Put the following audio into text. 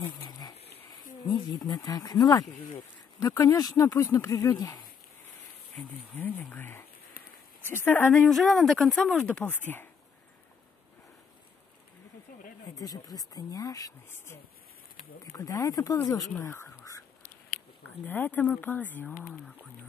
Не видно так. Ну ладно. Да, конечно, пусть на природе. Она неужели она до конца может доползти? Это же просто няшность. Ты куда это ползешь, моя хорошая? Куда это мы ползем? Куда?